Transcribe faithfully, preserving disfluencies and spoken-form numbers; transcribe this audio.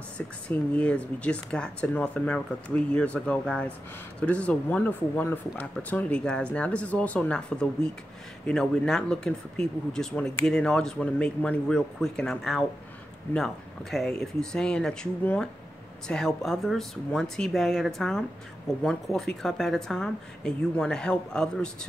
sixteen years. We just got to North America three years ago, guys. So this is a wonderful, wonderful opportunity, guys. Now, this is also not for the weak. You know, we're not looking for people who just wanna get in, or just wanna make money real quick and I'm out. No, okay. If you're saying that you want to help others one tea bag at a time or one coffee cup at a time, and you wanna help others too,